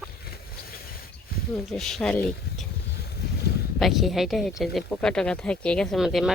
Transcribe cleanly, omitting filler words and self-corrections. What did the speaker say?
যে শালিক পাখি হাইটা হাইটা যে পোকা টোকা থাকে গাছের মধ্যে।